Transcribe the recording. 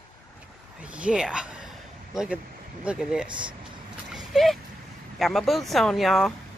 Yeah, look at this. Got my boots on, y'all.